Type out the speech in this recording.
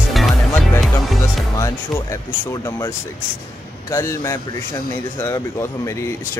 Salman Ahmed, welcome to the Salman Show episode number 6। कल मैं prediction नहीं दे सका because of मेरी।